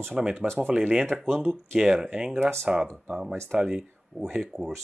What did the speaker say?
Funcionamento. Mas, como eu falei, ele entra quando quer, é engraçado, tá? Mas está ali o recurso.